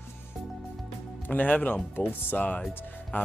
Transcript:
And they have it on both sides.